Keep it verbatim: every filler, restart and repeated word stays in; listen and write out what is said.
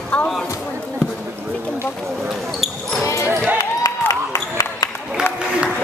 I'll be the one.